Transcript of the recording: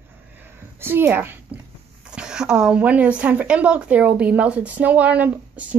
So yeah. When it is time for Imbolc, there will be melted snow water.